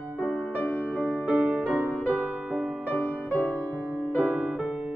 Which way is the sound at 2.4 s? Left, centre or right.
Centre.